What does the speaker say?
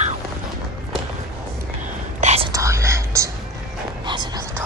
There's a toilet. There's another toilet.